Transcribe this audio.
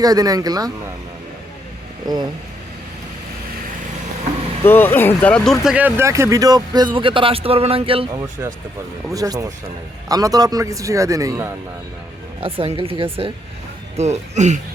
শিখাই দিন আঙ্কেল না? না না না। ও, তো যারা দূর থেকে দেখে ভিডিও ফেসবুকে তারা আসতে পারবেন আঙ্কেল? অবশ্যই আসতে পারবে, অবশ্যই সমস্যা নেই। আমরা তো আর আপনার কিছু শিখাই দিই নেই। না না না না। আচ্ছা আঙ্কেল, ঠিক আছে। তো।